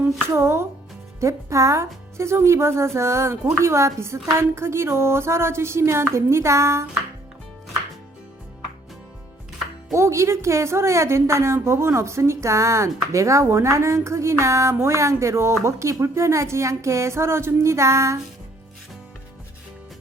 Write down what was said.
홍초, 대파, 새송이버섯은 고기와 비슷한 크기로 썰어주시면 됩니다. 꼭 이렇게 썰어야 된다는 법은 없으니까 내가 원하는 크기나 모양대로 먹기 불편하지 않게 썰어줍니다.